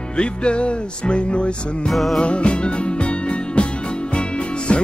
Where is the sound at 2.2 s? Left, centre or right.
Left.